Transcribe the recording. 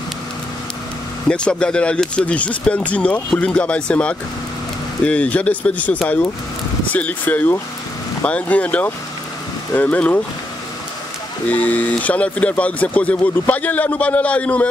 Nèg sa w ap gade la, li soti jis Plèn di Nò pou l vin travay Senmak. E jan de espedisyon sa yo, se li k fè yo. Pa gen griyen dan. Men nou. E Chanèl Fidèl Farizyen Koze Vodou. Pa gen lè nou pa nan lari nou menm.